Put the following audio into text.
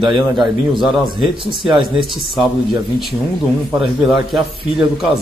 Daiana Garbin usaram as redes sociais neste sábado, dia 21/1, para revelar que a filha do casal,